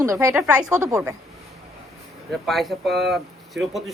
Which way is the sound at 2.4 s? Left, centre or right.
Centre.